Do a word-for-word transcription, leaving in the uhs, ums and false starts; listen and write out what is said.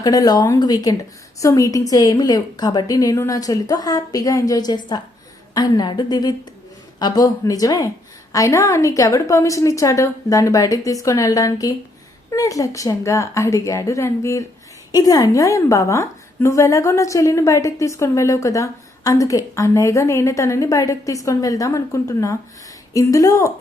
అక్కడ long weekend, so meetings ఏమీ లేవు కాబట్టి నేను నా చెల్లితో హ్యాపీగా ఎంజాయ్ చేస్తా అన్నాడు దివిత్. అబ్బో నిజమే, అయినా నీకెవడు పర్మిషన్ ఇచ్చాడు దాన్ని బయటకు తీసుకొని వెళ్ళడానికి? నిర్లక్ష్యంగా అడిగాడు రణ్వీర్. ఇది అన్యాయం బావా, నువ్వెలాగో నా చెల్లిని బయటకు తీసుకొని వెళ్ళావు కదా, అందుకే అన్నయ్యగా నేనే తనని బయటకు తీసుకొని వెళ్దాం అనుకుంటున్నా. ఇందులో.